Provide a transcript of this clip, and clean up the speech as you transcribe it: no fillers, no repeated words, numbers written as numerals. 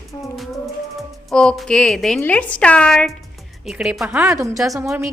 Okay, then let's start. इकडे पहा, तुमच्यासमोर मी.